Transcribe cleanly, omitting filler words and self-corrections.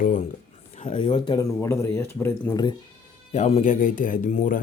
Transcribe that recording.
ಹಂಗೆ 52ನ್ನು ಒಡೆದ್ರೆ ಎಷ್ಟು ಬರೈತೆ ನೋಡ್ರಿ. ಯಾವ ಮಗ್ಯಾಗ ಐತಿ? 13.